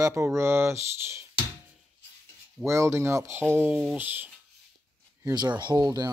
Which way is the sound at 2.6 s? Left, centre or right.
Right.